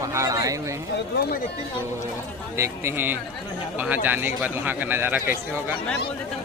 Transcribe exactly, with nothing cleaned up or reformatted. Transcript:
पहाड़ आए हुए हैं, तो देखते हैं वहाँ जाने के बाद वहाँ का नज़ारा कैसे होगा।